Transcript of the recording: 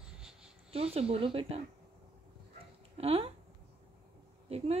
जोर से बोलो बेटा। हाँ, देखना।